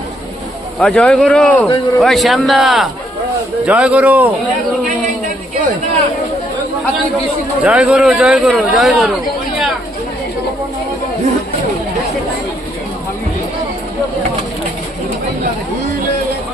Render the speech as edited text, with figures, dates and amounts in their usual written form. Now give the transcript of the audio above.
জয় গুরু। ওই শ্যামদা, জয় গুরু, জয় গুরু, জয় গুরু, জয় গুরু।